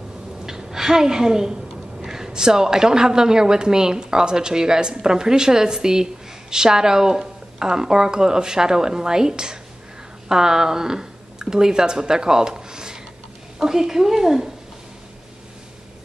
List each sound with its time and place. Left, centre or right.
0.5 s a woman's voice: centre